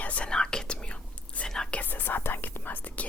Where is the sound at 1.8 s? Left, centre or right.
Left.